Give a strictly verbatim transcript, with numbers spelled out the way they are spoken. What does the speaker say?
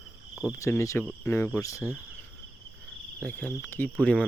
কবজির নিচে নেমে পড়ছে। দেখেন কি পরিমাণ।